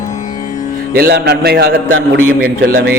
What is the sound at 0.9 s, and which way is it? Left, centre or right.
A man's voice, right.